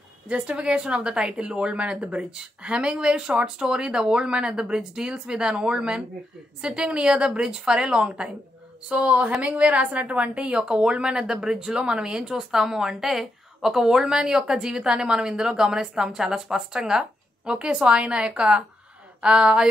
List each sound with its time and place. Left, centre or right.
0.3 s a woman's voice: right